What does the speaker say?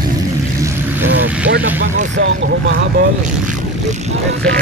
So, Bornok Mangosong humahabol.